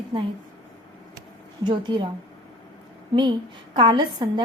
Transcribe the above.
नाहीत. ज्योतिराव, मी कालच संध्याकाळी.